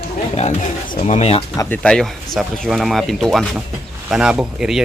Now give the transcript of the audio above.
Yan. So mamaya update tayo sa presyo ng mga pintuan, no? Panabo area.